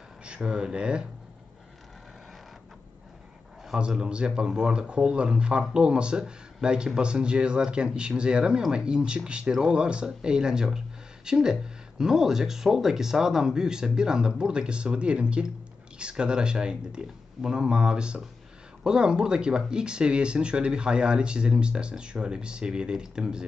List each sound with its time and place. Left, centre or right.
0.2 s speech: centre
3.7 s speech: centre